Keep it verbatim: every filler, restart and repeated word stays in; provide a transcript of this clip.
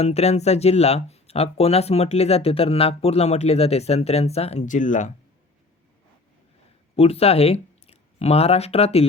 संत्र्यांचा जिल्हा हा कोणास म्हटले जाते? तर नागपूरला म्हटले जाते संत्र्यांचा जिल्हा. पुढचा आहे, महाराष्ट्रातील.